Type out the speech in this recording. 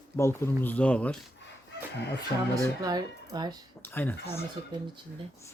Balkonumuz daha var. Yani akşamları Sarmaşıklar var. Aynen. Sarmaşıkların içinde.